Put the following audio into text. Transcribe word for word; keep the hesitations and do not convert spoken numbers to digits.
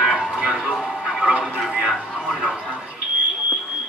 공연도 그냥 여러분들을 위한 선물이라고 생각하시면.